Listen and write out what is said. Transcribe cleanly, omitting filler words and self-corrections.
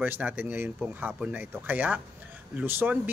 Natin ngayon pong hapon na ito. Kaya, Luzon,